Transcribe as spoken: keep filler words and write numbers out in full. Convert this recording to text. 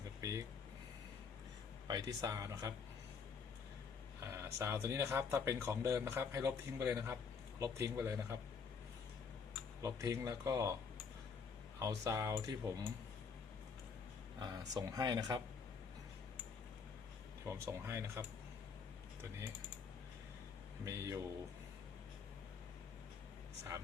Speak ไปที่ซาวนะครับซาวตัวนี้นะครับ ถ้าเป็นของเดิมนะครับ ให้ลบทิ้งไปเลยนะครับ ลบทิ้งไปเลยนะครับ ลบทิ้งแล้วก็เอาซาวที่ผมส่งให้นะครับ ที่ผมส่งให้นะครับ ตัวนี้มีอยู่ สาม